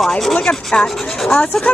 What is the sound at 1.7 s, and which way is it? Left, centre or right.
Speech, left.